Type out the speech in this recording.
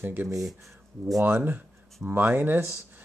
Going to give me 1 minus.